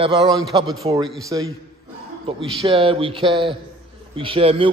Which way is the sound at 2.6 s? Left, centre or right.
Centre.